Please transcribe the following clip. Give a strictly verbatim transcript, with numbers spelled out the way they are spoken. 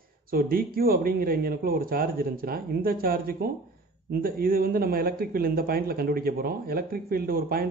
So டிக்யூ அப்படிங்கிற இங்கனக்குள்ள ஒரு charge இருந்துச்சுன்னா இந்த சார்ஜுக்கும் இந்த இது வந்து நம்ம எலக்ட்ரிக் ஃபீல்டு இந்த பாயிண்டில் கண்டுபிடிக்க போகிறோம். எலக்ட்ரிக் ஃபீல்டு ஒரு பாயிண்ட்.